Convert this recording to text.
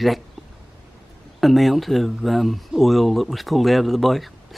Exact amount of oil that was pulled out of the bike.